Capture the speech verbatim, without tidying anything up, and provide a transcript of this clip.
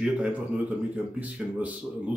Einfach nur, damit ich ein bisschen was